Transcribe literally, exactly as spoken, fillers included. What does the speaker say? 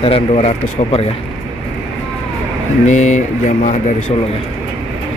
Sekitaran dua ratus koper ya. Ini jamaah dari Solo ya.